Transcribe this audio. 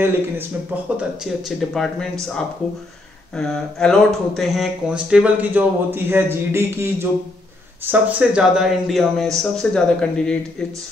लेकिन इसमें बहुत अच्छे अच्छे डिपार्टमेंट्स आपको अलॉट होते हैं। कांस्टेबल की जॉब होती है, जीडी की, जो सबसे ज़्यादा इंडिया में सबसे ज़्यादा कैंडिडेट इस